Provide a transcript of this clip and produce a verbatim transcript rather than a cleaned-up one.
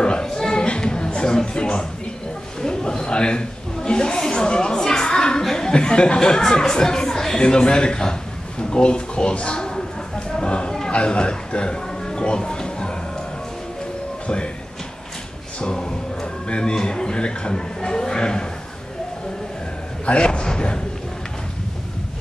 Right. seventy-one. I You look sixty. In America, golf course, uh, I like the golf uh, play. So uh, many American members, uh, I asked them.